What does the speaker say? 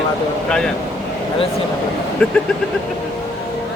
Shahjahan.